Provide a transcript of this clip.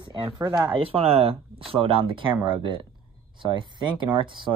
And for that, I just want to slow down the camera a bit. So I think in order to slow